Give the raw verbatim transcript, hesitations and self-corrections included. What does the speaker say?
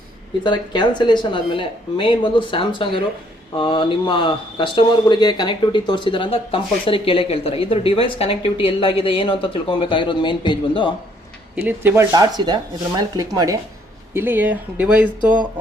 ಈ ಥರ ಕ್ಯಾನ್ಸಲೇಷನ್ ಆದಮೇಲೆ ಮೇನ್ ಬಂದು ಸ್ಯಾಮ್ಸಂಗರು ನಿಮ್ಮ ಕಸ್ಟಮರ್ಗಳಿಗೆ ಕನೆಕ್ಟಿವಿಟಿ ತೋರಿಸಿದಾರೆ ಅಂತ ಕಂಪಲ್ಸರಿ ಕೇಳೇ ಕೇಳ್ತಾರೆ. ಇದ್ರ ಡಿವೈಸ್ ಕನೆಕ್ಟಿವಿಟಿ ಎಲ್ಲಾಗಿದೆ, ಏನು ಅಂತ ತಿಳ್ಕೊಬೇಕಾಗಿರೋದು ಮೇನ್ ಪೇಜ್ ಬಂದು ಇಲ್ಲಿ ತ್ರಿಬಲ್ ಡಾಟ್ಸ್ ಇದೆ, ಇದ್ರ ಮೇಲೆ ಕ್ಲಿಕ್ ಮಾಡಿ. ಇಲ್ಲಿ ಡಿವೈಸ್ದು.